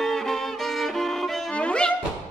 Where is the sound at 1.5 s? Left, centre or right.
Left.